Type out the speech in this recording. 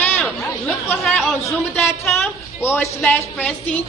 Look for her on Zumba.com/Frestine.